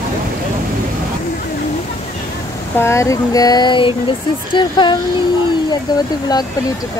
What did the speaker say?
பாருங்க, எங்க sister family அங்க வந்து vlog பண்ணிட்டு இருக்காங்க.